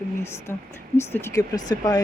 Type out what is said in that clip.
Місто. Місто тільки просипається.